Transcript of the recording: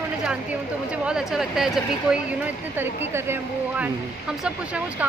उन्हें जानती हूँ, तो मुझे बहुत अच्छा लगता है जब भी कोई इतने तरक्की कर रहे हैं वो, एंड हम सब कुछ ना कुछ काम।